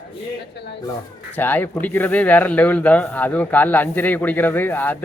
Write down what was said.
சாயை குடிக்கிறதே வேற லெவல் தான். அதுவும் காலைல 5:30 குடிக்கிறது. அது.